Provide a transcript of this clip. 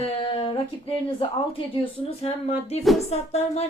Rakiplerinizi alt ediyorsunuz. Hem maddi fırsatlar var.